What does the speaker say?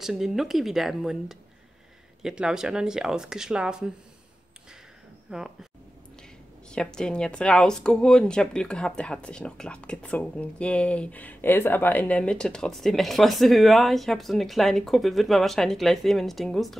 Schon den Nucki wieder im Mund. Die hat, glaube ich, auch noch nicht ausgeschlafen. Ja. Ich habe den jetzt rausgeholt und ich habe Glück gehabt, er hat sich noch glatt gezogen. Yay. Er ist aber in der Mitte trotzdem etwas höher. Ich habe so eine kleine Kuppel, wird man wahrscheinlich gleich sehen, wenn ich den Guss